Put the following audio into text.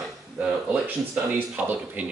Election studies, public opinion.